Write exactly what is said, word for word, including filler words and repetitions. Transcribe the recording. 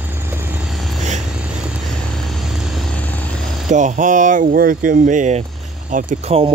The hard-working man of Tacoma.